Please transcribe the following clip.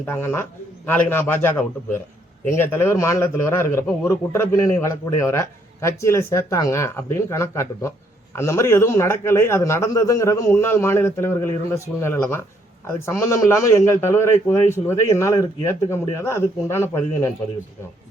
பண்ணிட்டாங்கன்னா நாளைக்கு நான் பாஜக விட்டு போயிடுறேன். எங்கள் தலைவர் மாநில தலைவராக இருக்கிறப்ப ஒரு குற்றப்பின்னணி வழக்குடையவரை கட்சியில் சேர்த்தாங்க அப்படின்னு கணக்கு காட்டுட்டோம். அந்த மாதிரி எதுவும் நடக்கலை. அது நடந்ததுங்கிறது முன்னாள் மாநில தலைவர்கள் இருந்த சூழ்நிலையில தான். அதுக்கு சம்பந்தம் இல்லாமல் எங்கள் தலைவரை குறை சொல்வதை என்னால் ஏற்றுக்க முடியாது. அதுக்கு உண்டான பதிவை நான் பதிவிட்டிருக்கேன்.